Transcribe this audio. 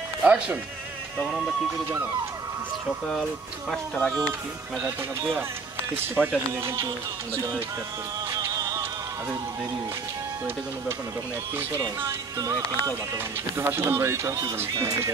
Action. তখন আমরা কি করি জানো, সকাল 5টার আগে উঠি, makeup take up দেওয়া ঠিক 6টার দিকে কিন্তু আমরা ক্যামেরা স্টার্ট করি। আজকে কিন্তু দেরি হয়েছে, তো এটা কোনো ব্যাপার না। যখন অ্যাক্টিং করো, তোমরা অ্যাক্টিং করবা তখন একটু হাসি দেন ভাই, একটু হাসি দেন।